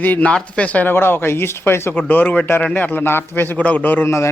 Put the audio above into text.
ఇది north face అయినా కూడా ఒక ఈస్ట్ ఫేస్ ఒక డోర్ పెట్టారండి. అట్లా నార్త్ ఫేస్ కూడా ఒక డోర్ ఉన్నదండి.